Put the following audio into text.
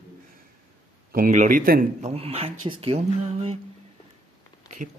Con Glorita en... No manches, ¿qué onda, güey? ¿Qué?